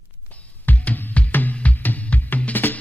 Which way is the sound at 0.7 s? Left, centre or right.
Left.